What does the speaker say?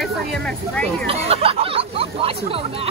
For EMS right here. Watch your mouth.